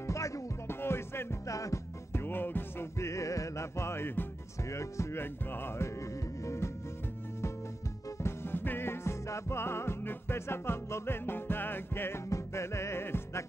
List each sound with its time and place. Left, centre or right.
0.0 s music: left
0.7 s music: left
1.5 s music: left
2.1 s music: left
3.0 s music: left
4.6 s music: left
8.2 s music: left